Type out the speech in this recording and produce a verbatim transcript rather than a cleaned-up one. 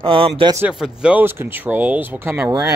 Um, that's it for those controls. We'll come around.